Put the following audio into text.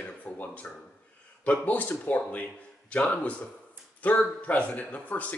For one term. But most importantly, John was the third president in the first